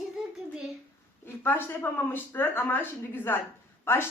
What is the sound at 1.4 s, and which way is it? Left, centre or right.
Speech, left.